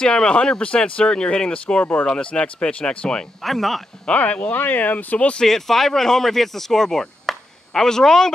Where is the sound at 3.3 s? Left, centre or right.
Centre.